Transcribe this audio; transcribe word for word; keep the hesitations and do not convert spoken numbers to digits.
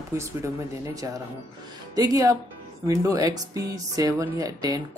आपको इस वीडियो में देने जा रहा हूँ। देखिए, आप window x P seven या टेन।